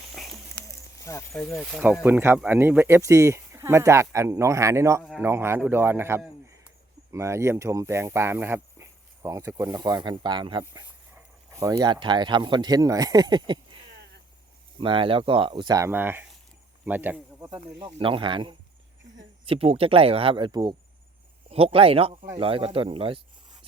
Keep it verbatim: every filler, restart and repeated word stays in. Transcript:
ฝากไปด้วยก็ได้ ขอบคุณครับ อันนี้ FC มาจากอันหนองหานนี่เนาะหนองหานอุดรนะครับ มาเยี่ยมชมแปลงปาล์มนะครับ ของสกลนครพันปาล์มครับ ขออนุญาตถ่ายทำคอนเทนต์หน่อย มาแล้วก็อุตส่าห์มามาจาก ก็บ่ทันได้ลอง หนองหานสิปลูกจักไร่เหรอครับไอ้ปลูกหกไร่เนาะร้อยกว่าต้นร้อย